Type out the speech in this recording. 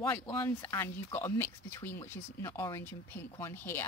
White ones, and you've got a mix between, which is an orange and pink one here.